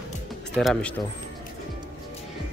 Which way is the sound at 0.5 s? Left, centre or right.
Centre.